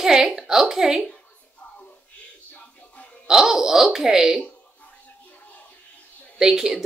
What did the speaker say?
Okay, okay. Oh, okay. They can.